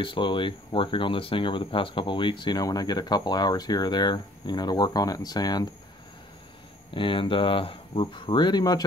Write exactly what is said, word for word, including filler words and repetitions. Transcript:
Slowly working on this thing over the past couple of weeks, you know, when I get a couple hours here or there, you know, to work on it and sand. And uh, we're pretty much